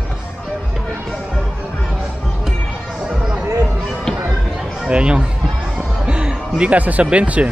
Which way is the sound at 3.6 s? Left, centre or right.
Centre.